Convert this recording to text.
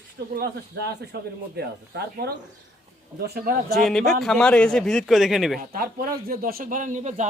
বৈশিষ্ট্যগুলো আছে, যা আছে সবের মধ্যে আছে। তারপরেও দর্শক ভাড়া যে নেবে খামারে এসে ভিজিট করে দেখে নেবে। তারপরেও যে দর্শক ভাড়া নেবে।